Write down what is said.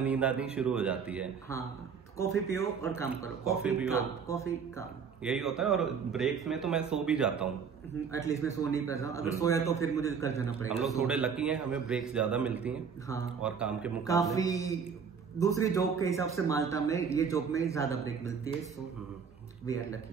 नींद आनी शुरू हो जाती है। हाँ, कॉफी पियो और काम करो, कॉफी पियो, कॉफी काम, यही होता है। और ब्रेक्स में तो मैं सो भी जाता हूँ। एटलीस्ट मैं सो नहीं कर रहा, अगर सोया तो फिर मुझे कर जाना पड़ेगा। हम लोग थोड़े लकी हैं, हमें ब्रेक्स ज्यादा मिलती हैं। हाँ, और काम के मुकाबले काफी दूसरी जॉब के हिसाब से माल्टा में ये जॉब में ज्यादा ब्रेक मिलती है, सो we are lucky.